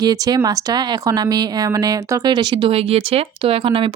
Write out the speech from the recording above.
গিয়েছে মাছটা। এখন আমি মানে তরকারিটা সিদ্ধ হয়ে গিয়েছে। তো এখন আমি।